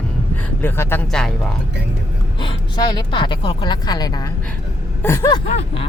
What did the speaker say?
หรือเขาตั้งใจวะ แก๊งเดียวกัน ใช่หรือเปล่าแต่คนคนละคันเลยนะ